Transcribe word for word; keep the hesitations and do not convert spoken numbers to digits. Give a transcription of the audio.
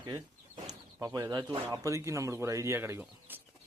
Okay, பாப்பா ஏதாச்சும் ஒரு அப்போதைக்கு நம்மளுக்கு ஒரு ஐடியா கிடைக்கும்.